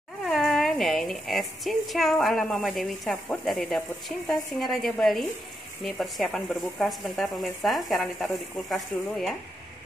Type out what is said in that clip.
Nah, ini es cincau ala Mama Dewi Caput dari Dapur Cinta Singaraja Bali. Ini persiapan berbuka sebentar pemirsa. Sekarang ditaruh di kulkas dulu ya.